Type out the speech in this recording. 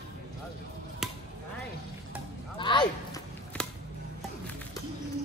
Đây.